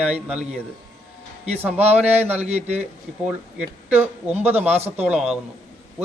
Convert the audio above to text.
നൽകിയത്. ഈ സംഭാവനയായി നൽകിയിട്ട് ഇപ്പോൾ 8-9 മാസത്തോളം ആകുന്നു.